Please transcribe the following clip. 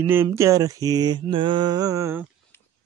Diineem jar xeex na.